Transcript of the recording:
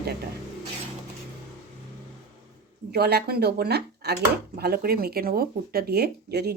জল এখন দেবো না, আগে ভালো করে মেখে নেবো পুরটা দিয়ে। যদি।